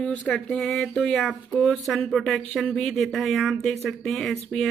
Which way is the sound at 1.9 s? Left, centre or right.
Centre.